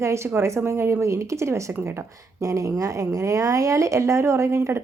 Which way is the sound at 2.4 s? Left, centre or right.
Right.